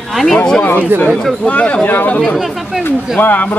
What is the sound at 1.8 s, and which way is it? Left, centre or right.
Speech, left.